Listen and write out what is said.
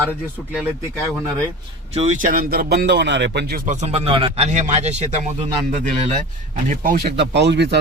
जे सुटलेलं आहे ते काय होणार आहे, 24च्या नंतर बंद होणार आहे, 25 पासून बंद होणार. आणि हे माझ्या शेतामधून अंदाज दिलेला आहे. आणि हे पाहू शकता, पाऊस बी चालू.